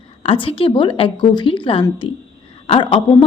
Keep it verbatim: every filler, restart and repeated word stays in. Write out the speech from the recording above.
আছে কেবল এক গভীর ক্লান্তি আর অপমান।